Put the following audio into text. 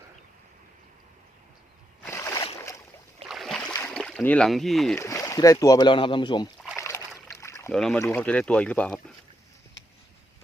อันนี้หลังที่ได้ตัวไปแล้วนะครับท่านผู้ชม เดี๋ยวเรามาดูครับจะได้ตัวอีกหรือเปล่าครับ